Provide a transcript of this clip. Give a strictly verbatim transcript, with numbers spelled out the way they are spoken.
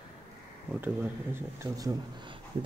Whatever. এটা হচ্ছে।